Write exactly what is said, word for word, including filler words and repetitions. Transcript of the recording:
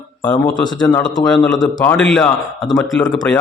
മലമൂത്ര വിസർജനം നടത്തുക എന്നുള്ളത് പാടില്ല. അത് മറ്റുള്ളവർക്ക് പ്രയാ.